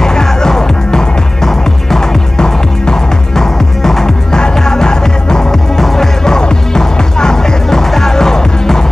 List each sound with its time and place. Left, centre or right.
0.0 s music: centre
5.8 s music: centre
6.2 s music: left